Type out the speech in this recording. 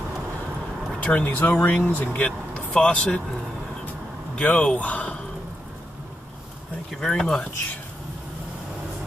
Return these O-rings and get the faucet and go. Thank you very much.